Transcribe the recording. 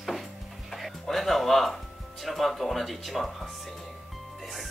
お値段はチノパンと同じ18,000円です。